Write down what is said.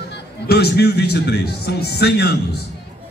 2023, são 100 anos.